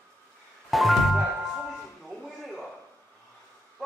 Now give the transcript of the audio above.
야, 이 손이 지금 너무 이래요.